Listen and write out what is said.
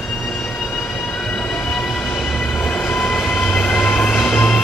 (no speech)